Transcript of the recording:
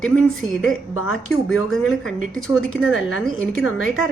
Vitamin സിയുടെ ബാക്കി ഉപയോഗങ്ങൾ കണ്ടിട്ട് ചോദിക്കുന്നതല്ലാന്ന് എനിക്ക് നന്നായിട്ട്.